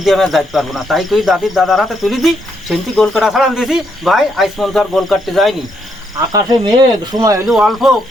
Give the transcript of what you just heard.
দিয়ে আমি যাইতে পারবো না। তাই কই দাদির দাদার হাতে তুলে দিই, সেন্তি গোল কাটা ছাড়ান দিছি ভাই, আজ পর্যন্ত আর গোল কাটতে যায়নি। আকাশে মেঘ, সময় হলো অল্প।